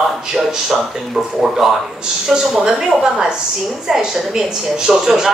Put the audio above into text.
Judge something before God is. 就是我们没有办法行在神的面前。 So tonight.